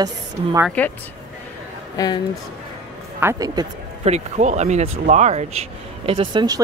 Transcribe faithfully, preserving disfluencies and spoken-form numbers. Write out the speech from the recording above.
Market, and I think that's pretty cool. I mean, it's large. It's essentially